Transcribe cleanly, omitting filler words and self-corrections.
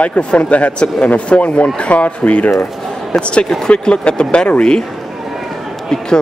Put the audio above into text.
Microphone, the headset, and a 4-in-1 card reader. Let's take a quick look at the battery, because